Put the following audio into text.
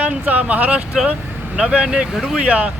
महाराष्ट्र नव्याने घडवूया.